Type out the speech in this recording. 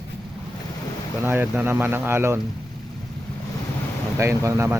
Banayad na naman ang alon. Antayin ko na naman.